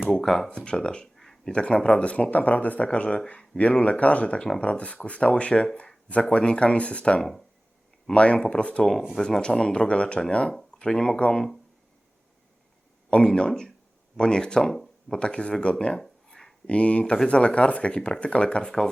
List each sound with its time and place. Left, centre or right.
0.1 s speech: centre
0.6 s speech: centre
1.1 s a sound: centre
1.5 s speech: left
7.2 s speech: centre
8.1 s speech: left
13.1 s speech: left
13.5 s speech: centre
16.3 s a sound: centre
16.6 s speech: left